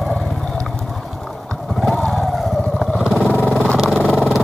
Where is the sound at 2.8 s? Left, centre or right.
Centre.